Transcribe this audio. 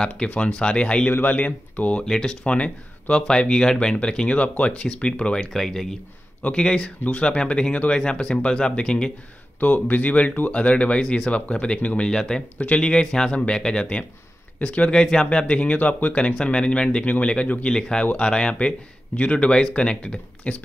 आपके फ़ोन सारे high level वाले हैं तो लेटेस्ट फ़ोन है तो आप 5 गीगाहर्ट्ज़ बैंड पर रखेंगे तो आपको अच्छी स्पीड प्रोवाइड कराई जाएगी। ओके गाइस, दूसरा आप यहाँ पे देखेंगे तो गाइस यहाँ पे सिंपल सा आप देखेंगे तो visible to other device, ये सब आपको यहाँ पे देखने को मिल जाता है। तो चलिए गाइस यहाँ से हम बैक आ जाते हैं। इसके बाद गाइस यहाँ पे आप देखेंगे तो आपको एक कनेक्शन मैनेजमेंट देखने को मिलेगा जो कि लिखा है वो आ रहा है यहाँ पे 0 डिवाइस कनेक्टेड। इस